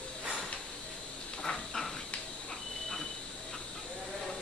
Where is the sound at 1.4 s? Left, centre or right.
Centre.